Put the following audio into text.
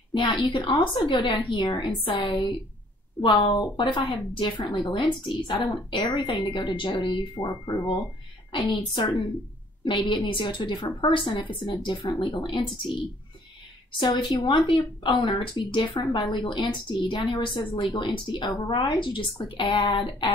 Now you can also go down here and say, well, what if I have different legal entities? I don't want everything to go to Jody for approval. I need certain, maybe it needs to go to a different person if it's in a different legal entity. So if you want the owner to be different by legal entity, down here where it says legal entity overrides, you just click add.